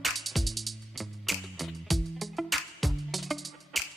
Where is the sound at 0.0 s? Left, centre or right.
Centre.